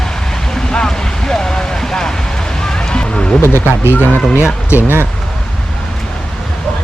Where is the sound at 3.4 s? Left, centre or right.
Left.